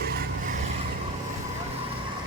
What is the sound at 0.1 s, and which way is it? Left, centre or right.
Vehicle, right.